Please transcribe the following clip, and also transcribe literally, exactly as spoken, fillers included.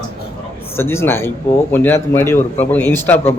சதீஷ்ண்ணா, இப்போது கொஞ்ச நேரத்துக்கு முன்னாடி ஒரு பிரபலம், இன்ஸ்டா பிரபலம்.